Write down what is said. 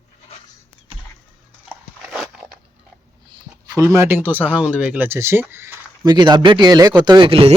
Full మ్యాటింగ్తో సహా ఉంది vehicle వచ్చేసి. మీకు ఇది అప్డేట్ చేయలే, కొత్త వెహికల్ ఇది.